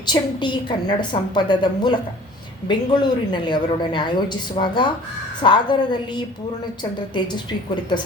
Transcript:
HMT Kannada ಸಂಪದದ ಮೂಲಕ ಬೆಂಗಳೂರಿನಲ್ಲಿ ಅವರೊಡನೆ ಆಯೋಜಿಸುವಾಗ ಸಾಗರದಲ್ಲಿ ಪೂರ್ಣಚಂದ್ರ ತೇಜಸ್ವಿ ಕುರಿತ.